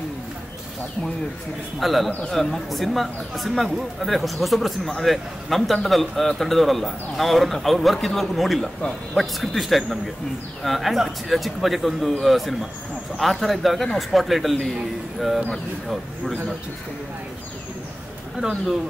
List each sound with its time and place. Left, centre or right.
1.8 s speech: centre
2.0 s a man's voice: left
2.3 s speech: centre